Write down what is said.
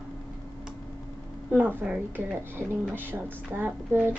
I'm not very good at hitting my shots that good.